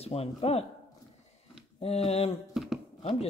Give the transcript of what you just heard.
One, but I'm just